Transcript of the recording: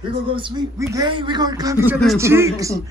We gonna go sleep. We gay. We gonna clap each other's cheeks.